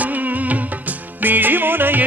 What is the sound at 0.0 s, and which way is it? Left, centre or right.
Music, right.